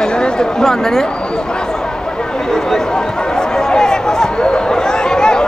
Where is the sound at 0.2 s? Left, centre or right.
Centre.